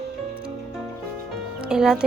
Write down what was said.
எல்லாத்தையும்.